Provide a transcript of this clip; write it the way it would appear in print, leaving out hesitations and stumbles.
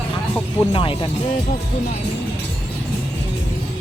ครกปูนหน่อยตอนนี้ เออครกปูนหน่อยนี่